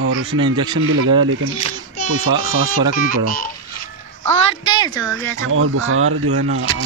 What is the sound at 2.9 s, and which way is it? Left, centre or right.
Speech, left.